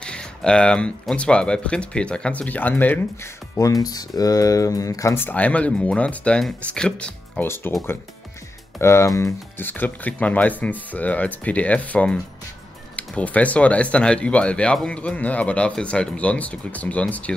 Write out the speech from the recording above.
Und zwar bei PrintPeter kannst du dich anmelden und kannst einmal im Monat dein Skript ausdrucken. Das Skript kriegt man meistens als PDF vom Professor. Da ist dann halt überall Werbung drin, ne? Aber dafür ist halt umsonst. Du kriegst umsonst hier